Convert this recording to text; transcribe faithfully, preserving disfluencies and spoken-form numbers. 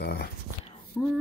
Uh,